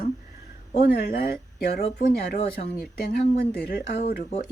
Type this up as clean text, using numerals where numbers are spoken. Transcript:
오늘날 여러 분야로 정립된 학문들을 아우르고.